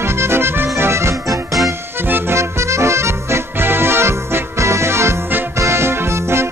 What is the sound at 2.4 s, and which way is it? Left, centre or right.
Music, right.